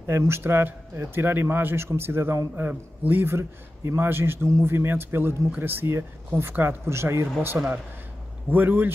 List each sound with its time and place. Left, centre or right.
0.0 s speech: right
8.5 s speech: right